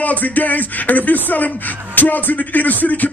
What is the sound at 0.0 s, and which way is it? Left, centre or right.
Speech, left.